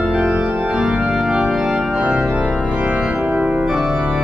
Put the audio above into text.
(no speech)